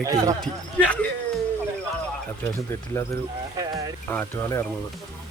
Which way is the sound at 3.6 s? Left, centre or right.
Centre.